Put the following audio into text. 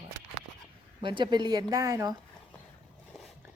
เหมือนจะไปเรียนได้เนาะ